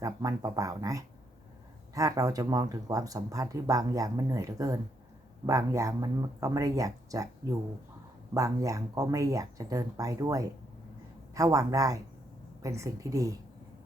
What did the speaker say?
กับมันเปล่าๆนะ ถ้าเราจะมองถึงความสัมพันธ์ที่บางอย่างมันเหนื่อยเหลือเกิน บางอย่างมันก็ไม่ได้อยากจะอยู่ บางอย่างก็ไม่อยากจะเดินไปด้วย ถ้าวางได้เป็นสิ่งที่ดี